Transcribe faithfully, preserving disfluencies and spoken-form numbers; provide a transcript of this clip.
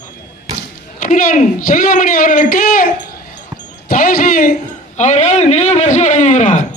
அண்ணன் செல்வமணி அவர்களுக்கு தலசி அவர்கள் நினைவு பரிசு வழங்குகிறார்.